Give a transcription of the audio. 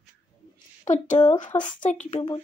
Bu da hasta gibi bu.